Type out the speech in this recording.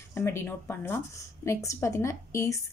நம்ம டினோட் பண்ணலாம். நெக்ஸ்ட் பார்த்தீங்கன்னா இஸ்.